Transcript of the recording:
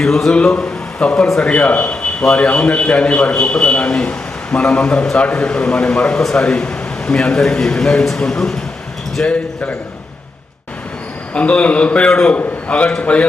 ఈ రోజుల్లో తప్పనిసరిగా వారి ఔన్నత్యాన్ని, వారి గొప్పతనాన్ని మనమందరం చాటి చెప్పదామని మరొకసారి మీ అందరికీ విన్నవించుకుంటూ జై తెలంగాణ. 1947 ఆగస్టు 15.